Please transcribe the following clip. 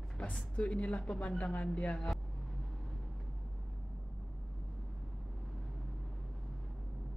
Lepas tu inilah pemandangan dia.